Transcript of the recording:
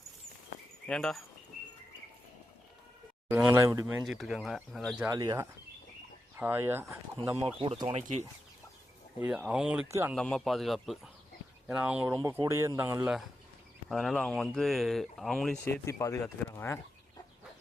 ஏன்டா இவங்கெல்லாம் இப்படி மேய்ஞ்சிட்டு இருக்காங்க நல்லா ஜாலியாக ஹாயாக. இந்த அம்மா கூட துணைக்கு, இது அவங்களுக்கு அந்த அம்மா பாதுகாப்பு. ஏன்னா அவங்க ரொம்ப கூடயே இருந்தாங்கல்ல, அதனால் அவங்க வந்து அவங்களையும் சேர்த்து பாதுகாத்துக்கிறாங்க.